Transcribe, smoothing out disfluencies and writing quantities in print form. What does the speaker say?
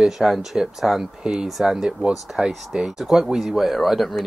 Fish and chips and peas, and it was tasty. It's a quite wheezy waiter. I don't really